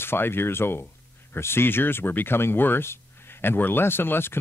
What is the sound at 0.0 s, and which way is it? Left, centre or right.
Speech, left.